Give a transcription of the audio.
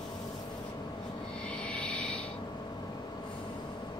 (no speech)